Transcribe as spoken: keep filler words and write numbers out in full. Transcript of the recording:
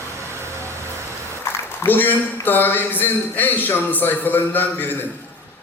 Bugün tarihimizin en şanlı sayfalarından birini.